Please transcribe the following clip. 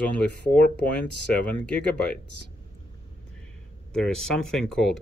Only 4.7 gigabytes. There is something called